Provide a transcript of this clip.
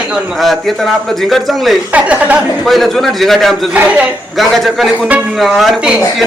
घेऊन मग. हा, ते तर आपलं झिंगाट चांगलं आहे. पहिलं जुनं झिंगाट आहे आमचं जुनं, गंगाच्या कलीकून आली.